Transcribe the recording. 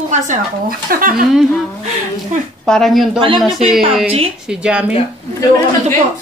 Kasi ako. Parang yung doon na Alam niyo po yung PUBG? si Jamie. Ito po.